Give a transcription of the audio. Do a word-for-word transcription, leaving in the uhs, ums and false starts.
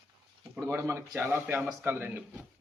ఇప్పుడు కూడా మనకి చాలా ఫేమస్ కలర్ అండి.